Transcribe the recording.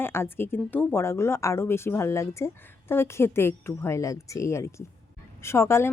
আজকে কিন্তু বড়াগুলো আরও বেশি ভালো লাগছে, তবে খেতে একটু ভয় লাগছে এই আর কি। সকালে।